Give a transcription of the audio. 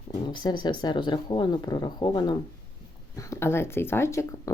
Все-все-все розраховано, прораховано. Але цей зайчик.